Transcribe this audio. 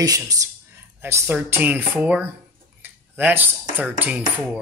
That's 13.4. That's 13.4.